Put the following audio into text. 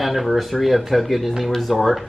Anniversary of Tokyo Disney Resort.